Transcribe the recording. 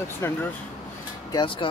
Cylinder gas का।